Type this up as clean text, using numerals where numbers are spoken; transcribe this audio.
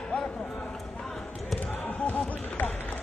Guarda qua.